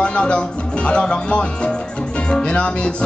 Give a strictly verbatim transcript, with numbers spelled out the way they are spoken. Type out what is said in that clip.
Another, another month. You know what I mean?